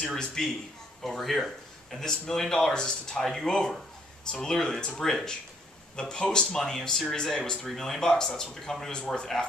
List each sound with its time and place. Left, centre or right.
0.0 s speech: centre